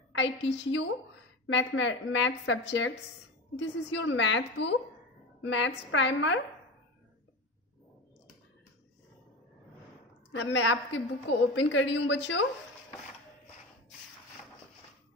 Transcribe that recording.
I teach you math subjects. This is your math book, maths primer. अब मैं आपके book को open कर रही हूँ बच्चों।